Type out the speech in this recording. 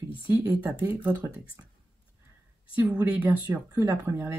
Ici et taper votre texte. Si vous voulez bien sûr que la première lettre